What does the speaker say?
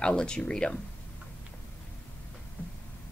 I'll let you read them.